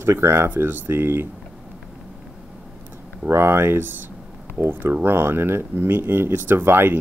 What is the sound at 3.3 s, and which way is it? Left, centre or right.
Speech, right.